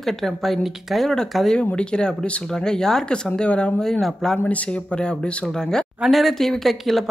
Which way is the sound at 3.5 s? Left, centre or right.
Left.